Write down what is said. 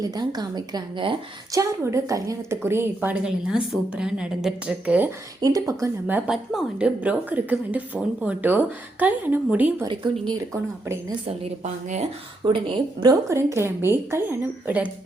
தான் காமிக்கிறாங்க. சாரோட கல்யாணத்துக்குரிய ஏற்பாடுகள் எல்லாம் சூப்பராக நடந்துட்டுருக்கு. இந்த பக்கம் நம்ம பத்மா வந்து புரோக்கருக்கு வந்து ஃபோன் போட்டு கல்யாணம் முடியும் வரைக்கும் நீங்கள் இருக்கணும் அப்படின்னு சொல்லியிருப்பாங்க. உடனே புரோக்கரும் கிளம்பி கல்யாணம்.